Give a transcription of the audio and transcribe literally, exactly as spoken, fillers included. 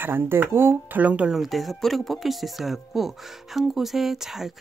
안 되고 덜렁덜렁 돼서 뿌리가 뽑힐 수 있어요. 한 곳에 잘.